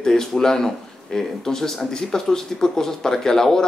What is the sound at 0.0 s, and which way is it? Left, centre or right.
Speech, centre.